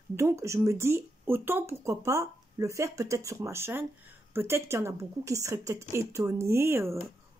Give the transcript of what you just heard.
Donc je me dis, autant pourquoi pas le faire peut-être sur ma chaîne. Peut-être qu'il y en a beaucoup qui seraient peut-être étonnés.